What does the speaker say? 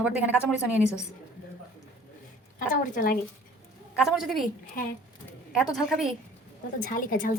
আবার তুই এখানে কাঁচামরিচও নিয়ে নিছিস। কাঁচামরিচ লাগে। কাঁচামরিচ দিবি? হ্যাঁ। এত ঝাল খাবি? তো ঝালই খাই, ঝাল।